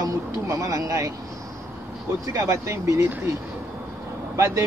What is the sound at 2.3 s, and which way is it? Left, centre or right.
Speech, right.